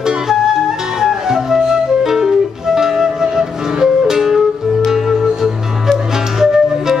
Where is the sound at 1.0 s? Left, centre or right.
Centre.